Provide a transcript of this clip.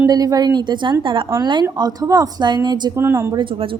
Delivery নিতে চান, তারা অনলাইন অথবা অফলাইনে যে কোনো নম্বরে যোগাযোগ।